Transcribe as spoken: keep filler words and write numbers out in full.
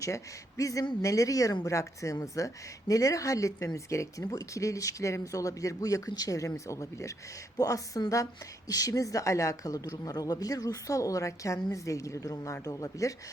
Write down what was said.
Bizim neleri yarım bıraktığımızı, neleri halletmemiz gerektiğini, bu ikili ilişkilerimiz olabilir, bu yakın çevremiz olabilir. Bu aslında işimizle alakalı durumlar olabilir, ruhsal olarak kendimizle ilgili durumlar da olabilir.